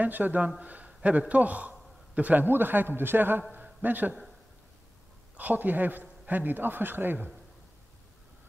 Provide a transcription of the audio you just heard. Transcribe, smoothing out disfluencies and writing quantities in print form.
Mensen, dan heb ik toch de vrijmoedigheid om te zeggen, mensen, God die heeft hen niet afgeschreven.